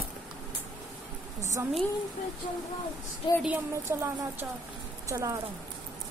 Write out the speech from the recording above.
जमीन पे चल रहा है, स्टेडियम में चला रहा हूँ।